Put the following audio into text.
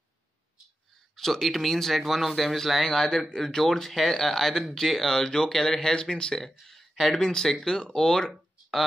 So it means that one of them is lying. Either Joe Keller had been sick, or